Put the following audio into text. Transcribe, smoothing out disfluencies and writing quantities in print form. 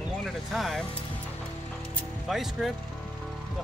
One at a time. Vice grip the